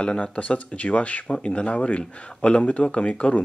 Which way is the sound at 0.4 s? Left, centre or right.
Left.